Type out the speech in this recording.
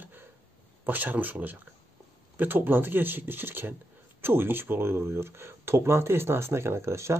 Başarmış olacak. Ve toplantı gerçekleşirken çok ilginç bir olay oluyor. Toplantı esnasındayken arkadaşlar.